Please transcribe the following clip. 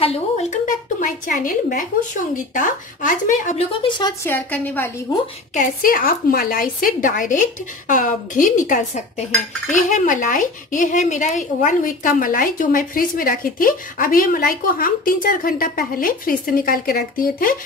Hello, welcome back to my channel. मैं हूं संगीता। आज मैं आप लोगों के साथ शेयर करने वाली हूं कैसे आप मलाई से डायरेक्ट घी निकाल सकते हैं। ये है मलाई, ये है मेरा 1 वीक का मलाई जो मैं फ्रिज में रखी थी। अब ये मलाई को हम 3-4 घंटा पहले फ्रिज से निकाल के रख दिए थे।